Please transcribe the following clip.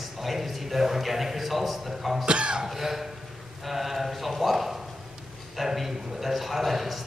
Slide, you see the organic results that comes after the result block that's highlighted.